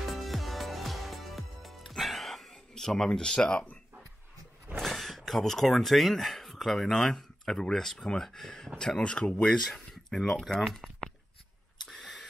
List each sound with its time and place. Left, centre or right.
0.1 s music: centre
2.7 s a sound: centre
3.1 s speech: left
4.7 s speech: centre; by 9.5 s left
9.5 s speech: centre